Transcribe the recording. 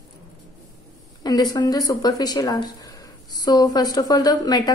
And this one is the superficial arch. So first of all, the